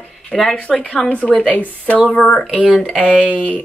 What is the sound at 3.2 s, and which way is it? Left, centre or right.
Speech, left.